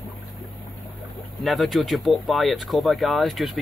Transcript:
Never judge a book by its cover, guys. Just